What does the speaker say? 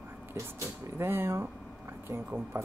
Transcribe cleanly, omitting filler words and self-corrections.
Aquí está el video. Aquí en compartir.